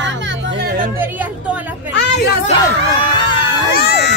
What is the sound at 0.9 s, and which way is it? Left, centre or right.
Chatter, centre.